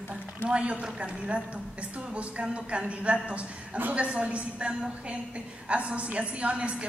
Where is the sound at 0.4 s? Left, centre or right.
Right.